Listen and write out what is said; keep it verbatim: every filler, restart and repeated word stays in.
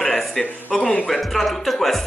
Vorreste, o comunque tra tutte queste.